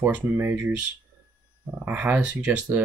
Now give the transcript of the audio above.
Enforcement majors. I highly suggest the